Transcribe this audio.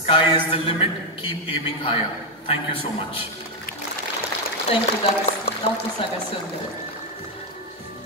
Sky is the limit. Keep aiming higher. Thank you so much. Thank you, Dr. Sagar Sundar.